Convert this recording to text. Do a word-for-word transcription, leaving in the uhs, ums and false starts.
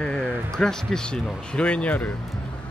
えー、倉敷市の広江にある。